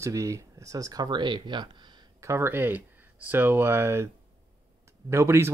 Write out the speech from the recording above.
To be, it says cover A, yeah, cover A. So nobody's.